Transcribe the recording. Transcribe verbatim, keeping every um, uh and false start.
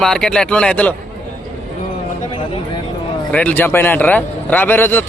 మార్కెట్లో ఎట్లున్నాయి ఎద్దులు? రేట్లు జంప్ అయినా అంటారా? రాబోయే రోజుల్లో.